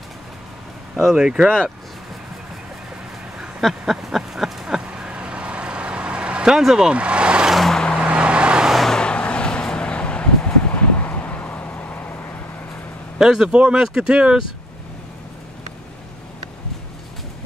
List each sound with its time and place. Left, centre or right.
1.1 s speech: centre
3.6 s a sound: centre
4.9 s vehicle: centre
6.5 s speech: centre
7.0 s vehicle: right
7.7 s vehicle: centre
8.0 s vehicle: right
8.8 s vehicle: centre; by 12.4 s left
13.2 s speech: centre